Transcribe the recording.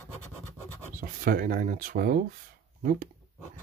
So 39 and 12. Nope.